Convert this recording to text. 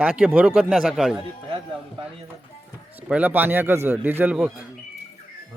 टाके भरूकच नाही सकाळी. पहिला पाण्याकच डिझेल बघ.